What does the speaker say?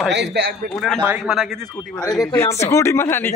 उन्होंने बाइक मना की थी, स्कूटी मना। अरे देखो यहाँ पे। स्कूटी मना नहीं।